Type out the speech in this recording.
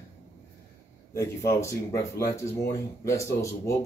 Thank you, Father, for seeing breath of life this morning. Bless those who woke.